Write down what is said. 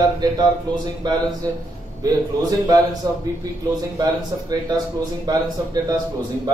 Debtor, closing balance, closing balance of BP, closing balance of creditors, closing balance of debtors, closing.